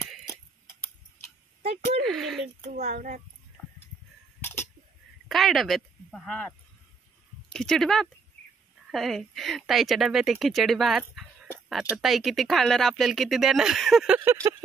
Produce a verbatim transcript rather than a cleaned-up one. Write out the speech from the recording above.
तर कोण गेली तू वावरात? काय डब्यात? भात. खिचडी भात. हाय, ताईच्या डब्यात आहे खिचडी भात. आता ताई किती खाणार, आपल्याला किती देणार?